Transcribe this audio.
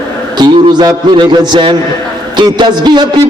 কি রোজা আপনি রেখেছেন, কি তাসবিহ আপনি।